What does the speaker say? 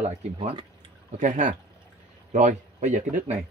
Lại kiềm hóa. Ok ha. Rồi bây giờ cái nước này.